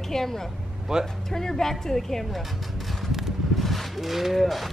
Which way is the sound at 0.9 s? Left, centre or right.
Right.